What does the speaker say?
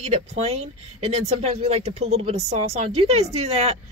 Eat it plain, and then sometimes we like to put a little bit of sauce on. Do you guys do that?